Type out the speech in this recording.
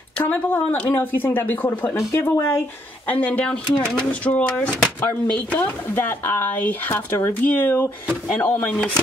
Comment below and let me know if you think that'd be cool to put in a giveaway. And then down here in these drawers are makeup that I have to review and all my new